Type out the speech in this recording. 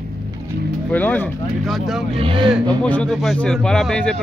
Foi longe? Obrigadão, Guimê. Tamo junto, parceiro. Parabéns aí.